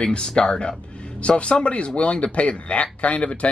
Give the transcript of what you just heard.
Scarred up. So if somebody's willing to pay that kind of attention